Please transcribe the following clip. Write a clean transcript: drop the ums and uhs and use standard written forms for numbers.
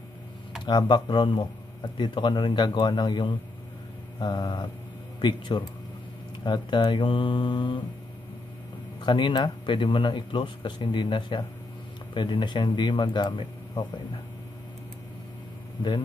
background mo. At dito ka na rin gagawa ng yung picture. At yung kanina, pwede mo nang i-close kasi hindi na siya. Pwede na siyang hindi magamit. Okay na. Then,